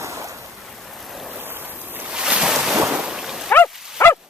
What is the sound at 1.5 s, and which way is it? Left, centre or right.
Boat, right.